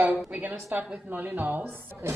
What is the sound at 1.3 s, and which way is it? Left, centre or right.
Speech, right.